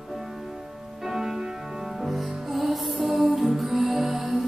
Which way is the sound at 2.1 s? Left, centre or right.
Centre.